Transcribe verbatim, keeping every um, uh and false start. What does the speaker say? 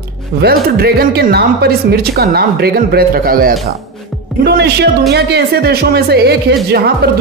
Wealth dragon के नाम पर इस मिर्च का नाम ड्रैगन ब्रेथ रखा गया था। इंडोनेशिया दुनिया के ऐसे देशों में से एक है जहां पर।